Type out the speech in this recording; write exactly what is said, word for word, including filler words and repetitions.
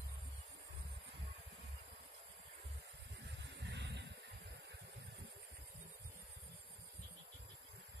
(no speech)